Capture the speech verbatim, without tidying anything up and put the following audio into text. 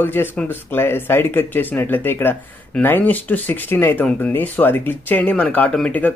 చేసుకుంటూ సైడ్కి వచ్చేసినట్లయితే ఇక్కడ nine is to sixteen అయితే ఉంటుంది. సో అది క్లిక్ చేయండి, మనకు ఆటోమేటిక్గా.